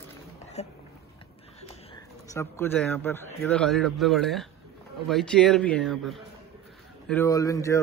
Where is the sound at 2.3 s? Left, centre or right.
Centre.